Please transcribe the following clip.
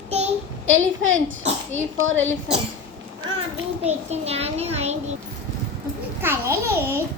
Elephant. E for elephant. അതിന് പേര് ഞാൻ. കലലേ.